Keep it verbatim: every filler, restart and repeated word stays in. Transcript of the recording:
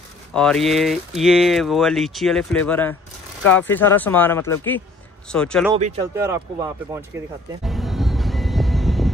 और ये ये वो है लीची वाले फ्लेवर हैं। काफ़ी सारा सामान है मतलब कि। सो चलो अभी चलते हैं और आपको वहाँ पे पहुँच के दिखाते हैं।